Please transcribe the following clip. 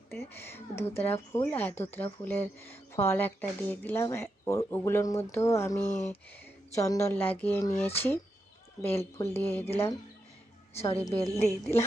ধুতরা ফুল আর ধুতরা ফুলের ফল একটা দিয়ে দিলাম। ওগুলোর মধ্যেও আমি চন্দন লাগিয়ে নিয়েছি। বেল ফুল দিয়ে দিলাম, সরি বেল দিয়ে দিলাম।